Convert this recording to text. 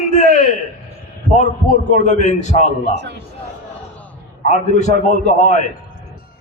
দিয়ে ভরপুর করে দেবে ইনশাআল্লাহ। আর যে বিষয় বলতে হয়।